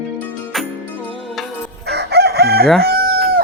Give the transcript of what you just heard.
Ga.